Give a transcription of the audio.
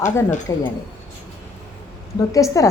బాగా నొక్కేయాలి. నొక్కేస్తే.